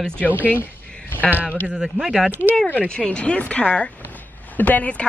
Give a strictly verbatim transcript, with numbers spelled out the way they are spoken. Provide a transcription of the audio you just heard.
I was joking uh, because I was like, my dad's never gonna change his car. But then his car